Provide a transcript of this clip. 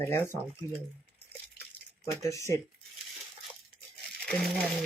ไปแล้ว2 กิโล กว่าจะเสร็จ เป็นวัน